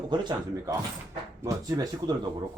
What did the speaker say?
그렇지 않습니까? 뭐 집에 식구들도 그렇고.